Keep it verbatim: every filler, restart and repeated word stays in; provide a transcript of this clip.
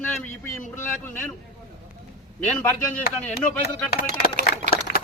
ఈ మురళి నాయకులు నేను నేను పరిచయం చేసినాను, ఎన్నో పైసలు ఖర్చు పెట్టాను కోసం.